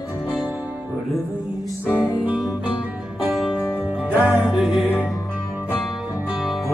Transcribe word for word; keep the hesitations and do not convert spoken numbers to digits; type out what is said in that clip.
Whatever you say, I'm dying to hear.